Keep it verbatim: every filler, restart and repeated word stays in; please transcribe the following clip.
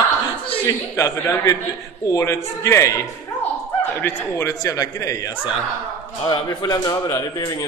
Shit alltså, det hade blivit årets grej. Det hade blivit årets jävla grej alltså. Ja, ja, vi får lämna över det här. Det blev ingen.